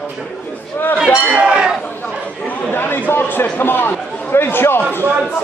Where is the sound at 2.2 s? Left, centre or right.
Left.